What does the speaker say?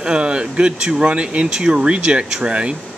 Good to run it into your reject tray.